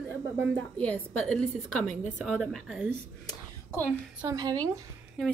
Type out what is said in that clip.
Bummed out, yes, but at least it's coming. That's all that matters. Cool. So I'm having, let me